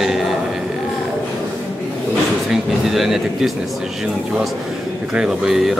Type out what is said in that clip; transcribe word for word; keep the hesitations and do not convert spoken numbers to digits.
Rusijos rinktinei didelė netektis, nes žinant juos tikrai labai yra.